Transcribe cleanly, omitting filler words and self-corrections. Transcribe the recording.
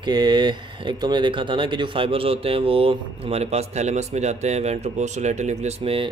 कि एक तो हमने देखा था ना कि जो फाइबर्स होते हैं वो हमारे पास थैलेमस में जाते हैं, वेंट्रोपोस्टरोलेटरल न्यूक्लियस में।